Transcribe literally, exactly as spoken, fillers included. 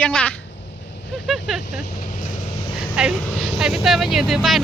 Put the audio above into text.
ยังล่ะ ให้ให้พี่เต้ยมายืนถือป้าย